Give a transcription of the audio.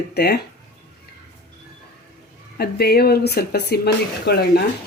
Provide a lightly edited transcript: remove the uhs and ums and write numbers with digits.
ಅದು ಬೇಯೋವರೆಗೂ ಸ್ವಲ್ಪ ಸಿಮ್ಮಲ್ಲಿ ಇಟ್ಕೊಳ್ಳೋಣ.